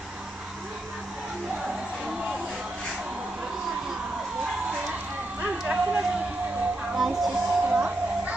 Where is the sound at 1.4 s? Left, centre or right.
Centre.